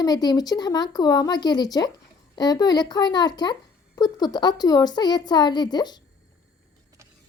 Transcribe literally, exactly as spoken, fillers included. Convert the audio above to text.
Demediğim için hemen kıvama gelecek. Böyle kaynarken pıt pıt atıyorsa yeterlidir.